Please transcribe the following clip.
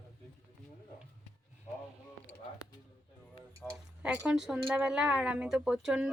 এখন সন্ধ্যাবেলা, আর আমি তো প্রচণ্ড।